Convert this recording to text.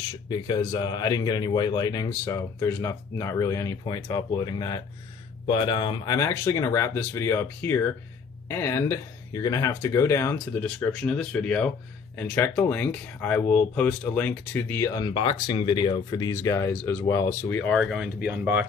Because I didn't get any White Lightning, so there's not really any point to uploading that. But I'm actually going to wrap this video up here, and you're going to have to go down to the description of this video and check the link. I will post a link to the unboxing video for these guys as well. So we are going to be unboxing.